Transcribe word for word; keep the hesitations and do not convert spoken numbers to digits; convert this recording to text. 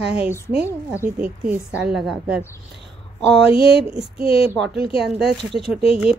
है इसमें, अभी देखती हूँ इस साल लगाकर। और ये इसके बॉटल के अंदर छोटे छोटे ये।